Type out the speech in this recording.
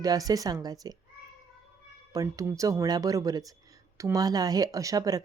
द्या असे सांगायचे. पण तुमचं होण्याबरोबरच तुम्हाला हे अशा प्रकारे.